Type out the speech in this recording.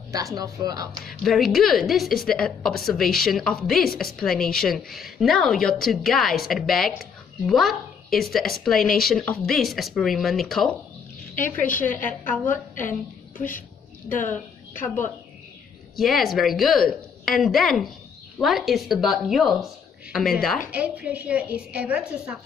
Does not flow out. Very good. This is the observation of this explanation. Now, your two guys at the back, what is the explanation of this experiment, Nicole? Air pressure at outward and push the cardboard. Yes, very good. And then, what is about yours, Amanda? The air pressure is able to suck.